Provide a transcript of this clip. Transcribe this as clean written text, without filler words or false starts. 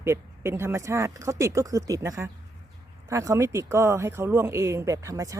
แบบเป็นธรรมชาติเขาติดก็คือติดนะคะ ถ้าเขาไม่ติดก็ให้เขาร่วงเองแบบธรรมชาติ